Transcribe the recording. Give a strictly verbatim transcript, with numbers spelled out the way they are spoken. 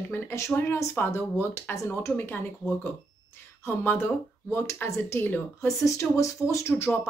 Aishwarya's father worked as an auto mechanic worker. Her mother worked as a tailor. Her sister was forced to drop